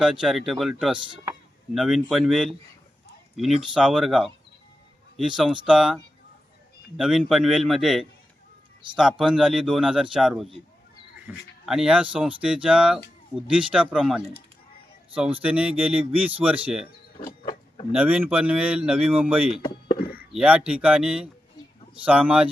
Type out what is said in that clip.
Charitable trust, नवीन Panvel, unit Savargaon ही संस्था नवीन पनवेलमध्ये स्थापन झाली 2004 रोजी आणि ह्या संस्थेच्या उद्दिष्टाप्रमाणे संस्थेने गेली 20 वर्षे नवीन पनवेल, नवी मुंबई या ठिकाणी सामाजिक.